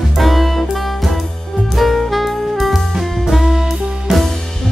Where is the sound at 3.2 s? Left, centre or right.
Centre.